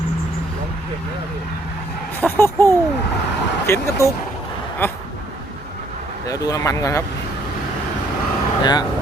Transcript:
ลองเข็นไหมล่ะพี่ เข็นกระตุก เอา เดี๋ยวดูน้ำมันก่อนครับ เนี่ยฮะ